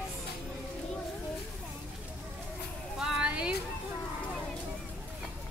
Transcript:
5.